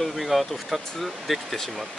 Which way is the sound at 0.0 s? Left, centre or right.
Centre.